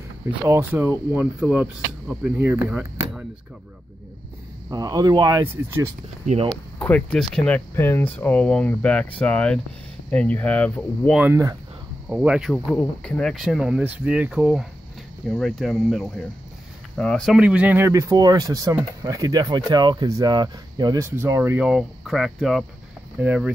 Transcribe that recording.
There's also one Phillips up in here behind this cover up in here. Otherwise, it's just, you know, quick disconnect pins all along the back side, and you have one electrical connection on this vehicle, you know, right down in the middle here. Somebody was in here before, so I could definitely tell because you know, this was already all cracked up and everything.